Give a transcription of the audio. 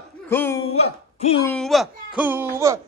Kuba, Kuba, Kuba.